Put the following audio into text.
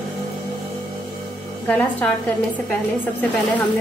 गला स्टार्ट करने से पहले सबसे पहले हमने